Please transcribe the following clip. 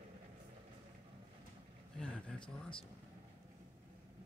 Yeah, that's awesome.